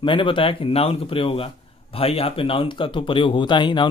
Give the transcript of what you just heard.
मैंने बताया कि नाउन का प्रयोग होगा। भाई यहाँ पे नाउन का तो प्रयोग होता ही, नाउन।